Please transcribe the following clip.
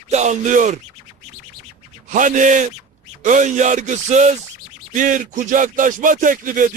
De anlıyor. Hani ön yargısız bir kucaklaşma teklif ediyor.